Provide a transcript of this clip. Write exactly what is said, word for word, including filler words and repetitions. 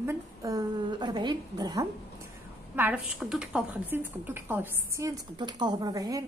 من أربعين درهم. ما عرفتش، تقدروا تلقاوه ب خمسين، تقدروا تلقاوه ب ستين، تقدروا تلقاوه ب أربعين.